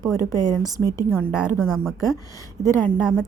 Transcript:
ഒരു parents meeting ഉണ്ടായിരുന്നു നമുക്ക്. ഇത് രണ്ടാമത്തെ.